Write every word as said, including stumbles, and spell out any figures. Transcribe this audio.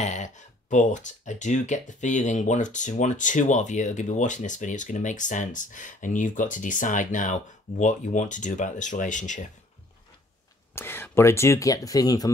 But I do get the feeling one of two, one or two of you are gonna be watching this video. It's gonna make sense, and you've got to decide now what you want to do about this relationship. But I do get the feeling from